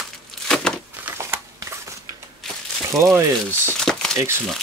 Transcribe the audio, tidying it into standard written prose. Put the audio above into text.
Pliers, excellent.